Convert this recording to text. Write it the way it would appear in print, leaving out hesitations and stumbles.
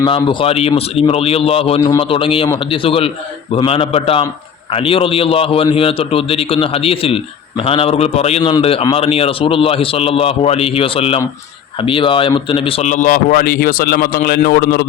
ഇമാം ബുഖാരി, മുസ്ലിം റളിയല്ലാഹു അൻഹുമ തുടങ്ങിയ മുഹദ്ദിസുകൾ ബഹുമാനപ്പെട്ട അലി റളിയല്ലാഹു അൻഹുവിനെ തൊട്ട് ഉദ്ധരിക്കുന്ന ഹദീസിൽ മഹാനവർകൾ പറയുന്നുണ്ട്, അമർനി റസൂലുള്ളാഹി സ്വല്ലല്ലാഹു അലൈഹി വസല്ലം, ഹബീബായ മുത്തുനബി സ്വല്ലല്ലാഹു അലൈഹി വസല്ലമ തങ്ങൾ എന്നോട്